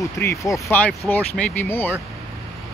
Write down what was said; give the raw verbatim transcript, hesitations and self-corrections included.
Three, four, five floors, maybe more.